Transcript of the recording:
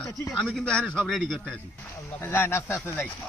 আমি কিন্তু এখানে সব রেডি করতে আছি। যাই, আস্তে আস্তে যাই।